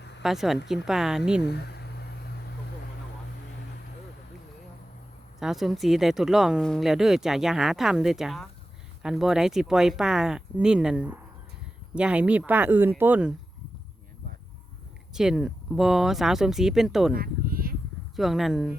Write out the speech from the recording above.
ปลาช่อนกินปลานิล สาวสมศรีได้ทดลองแล้วเด้อจ้ะอย่าหาทำเด้อจ้ะ คันบ่ได้สิปล่อยปลานิลนั่น อย่าให้มีปลาอื่นปน เช่นบ่อสาวสมศรีเป็นต้น ช่วงนั้น